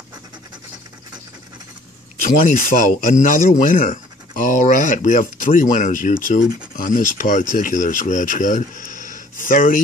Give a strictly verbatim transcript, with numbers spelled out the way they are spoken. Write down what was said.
twenty-four, another winner. All right, we have three winners, YouTube, on this particular scratch card. thirty.